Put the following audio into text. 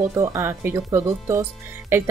Foto a aquellos productos. El